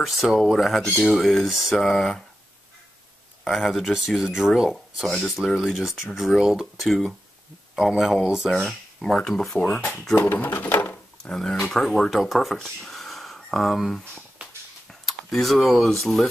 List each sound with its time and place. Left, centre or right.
0.0 s speech: centre
3.4 s speech: centre
8.5 s speech: centre
10.1 s speech: left
11.2 s speech: centre
12.6 s a sound: centre
14.9 s speech: centre